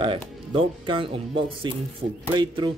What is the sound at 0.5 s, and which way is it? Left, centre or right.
Speech, right.